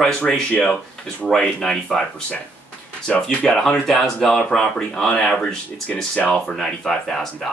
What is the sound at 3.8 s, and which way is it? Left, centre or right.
Speech, centre.